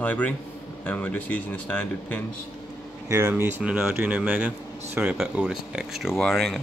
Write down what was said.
Library, and we're just using the standard pins. Here I'm using an Arduino Mega. Sorry about all this extra wiring.